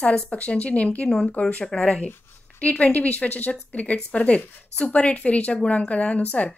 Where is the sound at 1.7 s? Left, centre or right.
Centre.